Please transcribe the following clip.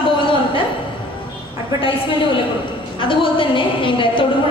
സംഭവം എന്ന് പറഞ്ഞിട്ട് അഡ്വർടൈസ്മെൻറ്റ് പോലെ കൊടുത്തു. അതുപോലെ തന്നെ ഞങ്ങളുടെ തൊടുപുഴ.